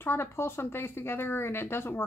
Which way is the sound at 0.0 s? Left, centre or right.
Left.